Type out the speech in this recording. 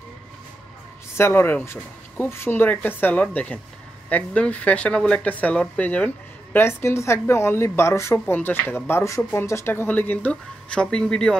স্যালোয়ারের অংশটা খুব সুন্দর একটা স্যালোয়ার দেখেন, একদমই ফ্যাশনেবল একটা স্যালোয়ার পেয়ে যাবেন। প্রাইস কিন্তু থাকবে অনলি 1250 টাকা। 1250 টাকা হলে কিন্তু শপিং ভিডিও।